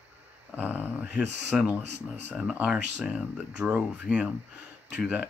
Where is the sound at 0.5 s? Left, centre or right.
Right.